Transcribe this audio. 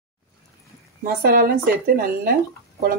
மசாலாலாம் சேர்த்து நல்லா குழம்பு.